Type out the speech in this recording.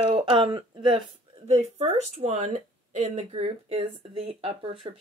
So the first one in the group is the upper trapezius.